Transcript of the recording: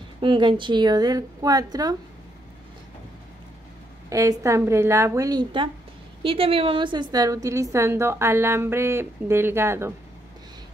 Un ganchillo del 4, estambre la abuelita, y también vamos a estar utilizando alambre delgado.